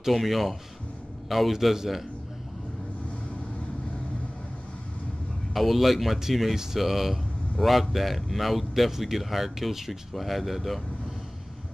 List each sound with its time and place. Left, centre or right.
0.0 s a man's voice: centre
5.5 s a man's voice: centre